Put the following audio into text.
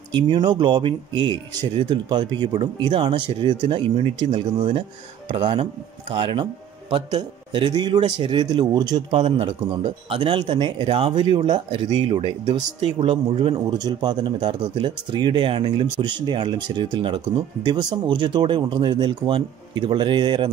Immunoglobin A ശരീരത്തിൽ ഉത്പാദിപ്പിക്കപ്പെടും. ഇതാണ് ശരീരത്തിന് ഇമ്മ്യൂണിറ്റി നൽകുന്നതിന് പ്രധാനം കാരണം. 10, രതിയിലൂടെ ശരീരത്തിൽ ഊർജ്ജോത്പാദനം നടക്കുന്നുണ്ട്. അതിനാൽ തന്നെ രാവിലെയുള്ള രതിയിലൂടെ ദിവസത്തേക്കുള്ള മുഴുവൻ ഊർജ്ജോത്പാദനം യഥാർത്ഥത്തിൽ സ്ത്രീയുടെ ആണെങ്കിലും പുരുഷന്റെ ആണെങ്കിലും ശരീരത്തിൽ നടക്കുന്നു. ദിവസം ഊർജ്ജത്തോടെ ഉണർന്നെഴുന്നേൽക്കുവാൻ ഇത് വളരെയേറെ